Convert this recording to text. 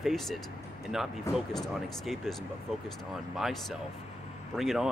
Face it and not be focused on escapism, but focused on myself. Bring it on.